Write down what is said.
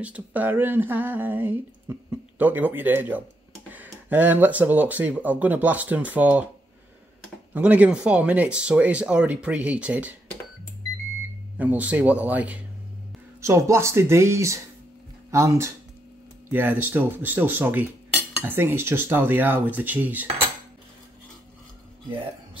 Mr. Fahrenheit. Don't give up your day job. Let's have a look. See, I'm going to blast them for... I'm going to give them 4 minutes, so it is already preheated. And we'll see what they're like. So I've blasted these, and yeah, they're still soggy. I think it's just how they are with the cheese. Yeah,